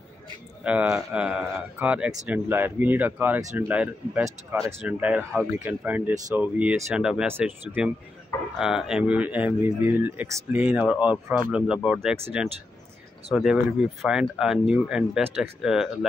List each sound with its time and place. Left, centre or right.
0.7 s speech: centre